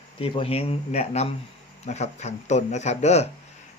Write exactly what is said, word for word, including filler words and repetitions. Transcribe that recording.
ที่พ่อเฮงแนะนำนะครับข้างต้นนะครับเด้อ